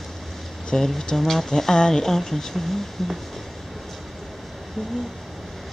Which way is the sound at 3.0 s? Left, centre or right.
Centre.